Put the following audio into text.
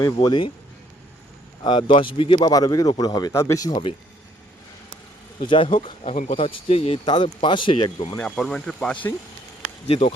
আমি বলি 10 বিঘে বা 12 বিঘের ওপরে হবে, তার বেশি হবে। তো যাই হোক, এখন কথা হচ্ছে যে এই তার পাশেই একদম, মানে অ্যাপার্টমেন্টের পাশেই যে দোকান।